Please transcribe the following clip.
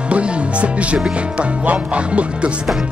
Bojím se, že bych pak mohl dostat.